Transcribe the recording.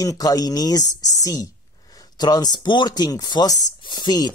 Kinase C transporting phosphate.